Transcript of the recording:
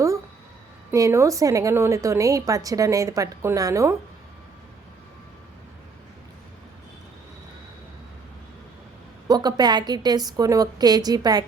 నేను శనగ నూనెతోనే ఈ పచ్చడి అనేది పట్టుకున్నాను. ఒక ప్యాకెట్ వేసుకొని 1 కేజీ ప్యాకెట్.